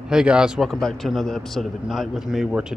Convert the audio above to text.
Hey guys, welcome back to another episode of Ignite With Me, where today